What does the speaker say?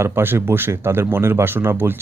পাশে বসে তাদের মনের বাসনা বলছে।